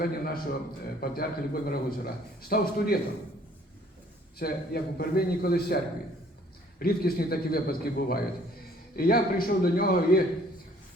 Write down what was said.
Нашого патріарха Любомира Гузара. Став столітом. Це як у первинній колись церкві. Рідкісні такі випадки бувають. І я прийшов до нього і.